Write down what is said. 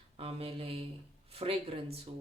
ಆಮೇಲೆ ಫ್ರೇಗ್ರೆನ್ಸು.